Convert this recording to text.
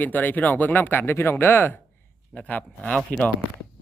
เป็นตัวใดพี่น้องเบิ่งน้ำกันเด้อพี่น้องเด้อ นะครับเอาพี่น้อง